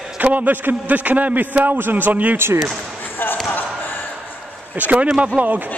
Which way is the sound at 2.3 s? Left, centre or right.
Right.